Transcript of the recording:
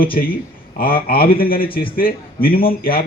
చెయ్యి. ఆ విధంగానే చేస్తే మినిమం 50.